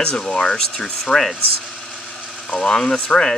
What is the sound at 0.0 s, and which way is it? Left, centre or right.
Speech, centre.